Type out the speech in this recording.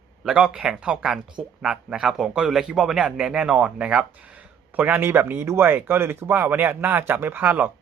แล้วก็แข่งเท่ากันทุกนัดนะครับผมก็เลยคิดว่าวันนี้แน่นอนนะครับ ผลงานนี้แบบนี้ด้วยก็เลยคิดว่าวันนี้น่าจะไม่พลาดหรอก